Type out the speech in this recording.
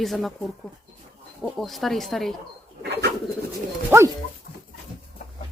Лізе на курку. О, старий, старий. Ой!